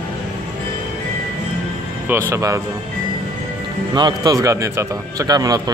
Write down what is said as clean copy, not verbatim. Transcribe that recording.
Proszę bardzo. No, kto zgadnie co to? Czekamy na odpowiedź.